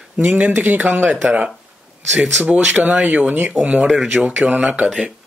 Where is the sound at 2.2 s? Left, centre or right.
Right.